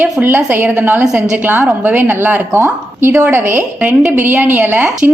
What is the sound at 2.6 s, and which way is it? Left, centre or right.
A woman's voice, right.